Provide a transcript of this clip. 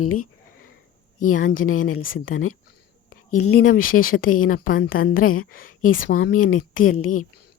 ಈ ಆಂಜನೇಯ ನೆಲೆಸಿದ್ದಾನೆ. ಇಲ್ಲಿನ ವಿಶೇಷತೆ ಏನಪ್ಪ ಅಂತ ಅಂದರೆ, ಈ ಸ್ವಾಮಿಯ ನೆತ್ತಿಯಲ್ಲಿ.